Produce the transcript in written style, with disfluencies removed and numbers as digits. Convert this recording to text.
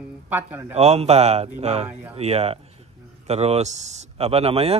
4 kalau enggak. Oh, 4. 5, ya. Iya. Terus apa namanya?